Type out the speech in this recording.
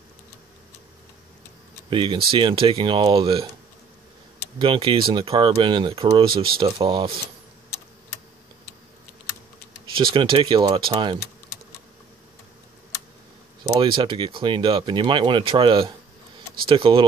But you can see I'm taking all the gunkies and the carbon and the corrosive stuff off. It's just going to take you a lot of time. So all these have to get cleaned up, and you might want to try to stick a little